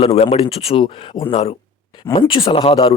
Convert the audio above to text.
వెంబడించుచు ఉన్నారు. మంచి సలహాదారు.